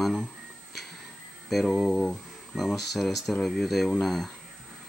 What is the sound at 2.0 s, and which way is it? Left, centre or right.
Speech, centre.